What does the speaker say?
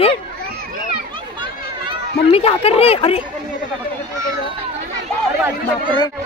Mummy क्या कर रही? अरे बापरे.